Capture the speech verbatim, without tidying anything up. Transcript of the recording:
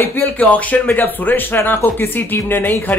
I P L के auction में जब सुरेश रैना को किसी टीम ने नहीं खरीदा।